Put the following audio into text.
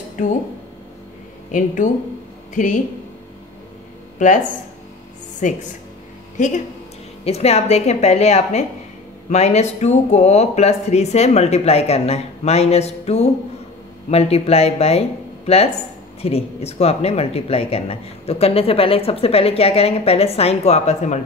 2 into 3 plus 6, ठीक है। इसमें आप देखें पहले आपने -2 को +3 से मल्टीप्लाई करना है, -2 multiply by +3, इसको आपने मल्टीप्लाई करना है। तो करने से पहले सबसे पहले क्या करेंगे, पहले साइन को आपस में।